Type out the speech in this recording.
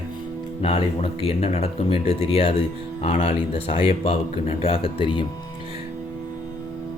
நாளை உனக்கு என்ன நடக்கும் என்று தெரியாது. ஆனால் இந்த சாயப்பாவுக்கு நன்றாக தெரியும்.